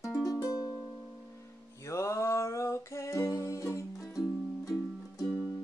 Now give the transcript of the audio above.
You're okay.